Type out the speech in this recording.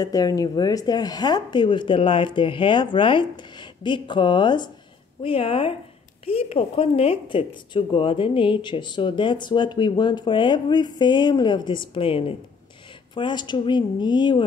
At their university, they're happy with the life they have, right? Because we are people connected to God and nature. So that's what we want for every family of this planet, for us to renew.